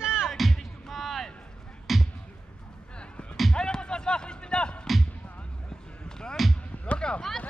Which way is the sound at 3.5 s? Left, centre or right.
Left.